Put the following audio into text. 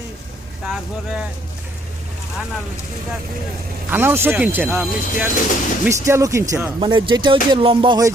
তারপরে আনারস কিনতেছি। আনারসও কিনছেন? হ্যাঁ, মিষ্টি আলু। মিষ্টি আলু কিনছেন, মানে যেটা ওই যে লম্বা হয়ে।